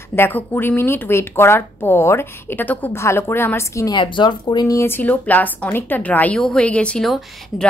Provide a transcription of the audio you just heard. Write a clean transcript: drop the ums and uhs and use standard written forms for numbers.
দেখো 20 minute wait করার পর এটা তো খুব ভালো করে আমার স্কিনে অ্যাবজর্ব করে নিয়েছিল, প্লাস অনেকটা ড্রাইও হয়ে গেছিল।